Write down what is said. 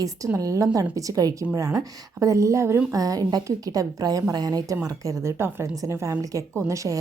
Taste നല്ല തണുപ്പിച്ച് കഴിക്കുമ്പോഴാണ്. അപ്പോൾ അതെല്ലാവരും ഉണ്ടാക്കി നോക്കിയിട്ട് അഭിപ്രായം പറയാനായിട്ട് മറക്കരുത് കേട്ടോ. ഫ്രണ്ട്സിനും ഫാമിലിക്കൊക്കെ ഒന്ന് ഷെയർ.